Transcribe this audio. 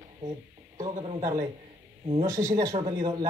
Tengo que preguntarle, no sé si le ha sorprendido la